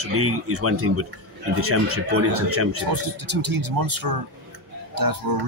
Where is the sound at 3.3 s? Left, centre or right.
Right.